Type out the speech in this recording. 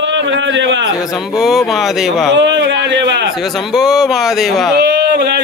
Mahadeva. Sivasambo Mahadeva. Mahadeva. Sivasambo Mahadeva.